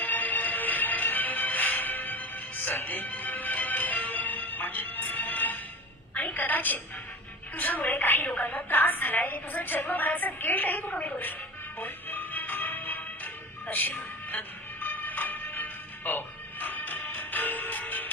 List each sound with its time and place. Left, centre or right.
0.0 s music: left
6.1 s a woman's voice: left
11.8 s music: left